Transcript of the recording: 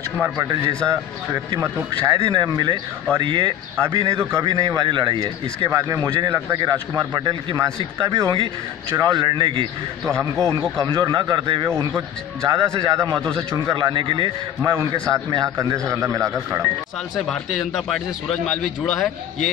राजकुमार पटेल जैसा व्यक्तिमत्व शायद ही नहीं मिले और ये अभी नहीं तो कभी नहीं वाली लड़ाई है। इसके बाद में मुझे नहीं लगता कि राजकुमार पटेल की मानसिकता भी होगी चुनाव लड़ने की, तो हमको उनको कमज़ोर न करते हुए उनको ज़्यादा से ज़्यादा मतों से चुनकर लाने के लिए मैं उनके साथ में यहाँ कंधे से कंधा मिलाकर खड़ा हूँ। साल से भारतीय जनता पार्टी से सूरज मालवी जुड़ा है। ये।